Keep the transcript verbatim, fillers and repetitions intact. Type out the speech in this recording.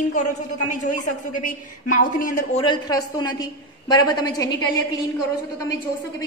કરો છો તો તમે જોઈ શકશો કે ભાઈ, માઉથની અંદર ઓરલ થ્રશ તો નથી, બરાબર? તમે જેનિટાલિયા ક્લીન કરો છો તો તમે જોશો કે ભાઈ.